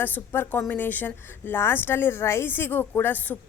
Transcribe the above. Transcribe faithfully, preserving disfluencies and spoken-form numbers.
Super combination, ಲಾಸ್ಟಲ್ಲಿ ರೈಸಿಗೂ ಕೂಡ.